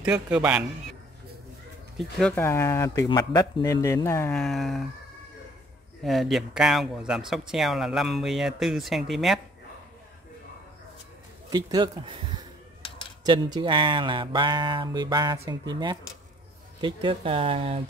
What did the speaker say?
Thước cơ bản, kích thước từ mặt đất lên đến điểm cao của giảm sóc treo là 54 cm. Kích thước chân chữ A là 33 cm. Kích thước.